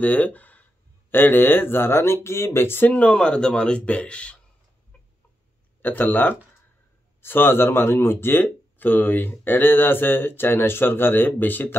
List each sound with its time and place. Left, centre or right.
0.0 s speech: left
2.9 s speech: centre
5.8 s speech: left